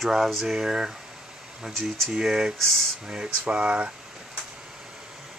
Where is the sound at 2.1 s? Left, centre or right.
Centre.